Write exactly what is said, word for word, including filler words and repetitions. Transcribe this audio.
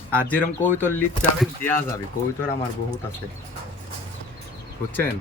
আর যেরকম কবিতর লিখ যাবেন দেওয়া যাবে, কবিতর আমার বহুত আছে, বুঝছেন?